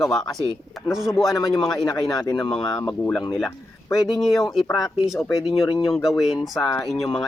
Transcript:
Kasi nasusubuan naman yung mga inakay natin ng mga magulang nila. Pwede nyo yung i-practice o pwede nyo rin yung gawin sa inyong mga